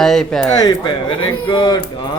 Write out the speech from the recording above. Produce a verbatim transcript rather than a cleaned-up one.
అయిపోయా. అయిపోయా, very good.